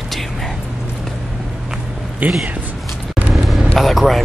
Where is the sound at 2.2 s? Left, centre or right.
Right.